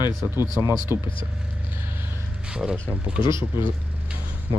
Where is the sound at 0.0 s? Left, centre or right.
Right.